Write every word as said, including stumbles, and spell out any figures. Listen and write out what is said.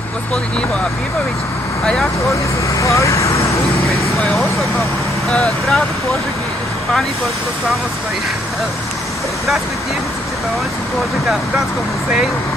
Gospodin Ivo Abibović, a ja ću ovdje se zahvaliti u ime svoje osobno, gradu Požegi, županiji Požeško-slavonskoj, Gradskoj knjižnici Čitaonici Požega, Gradskom muzeju.